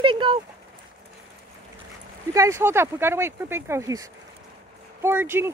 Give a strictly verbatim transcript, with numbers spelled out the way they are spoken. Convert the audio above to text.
Bingo. You guys hold up. We gotta wait for Bingo. He's foraging.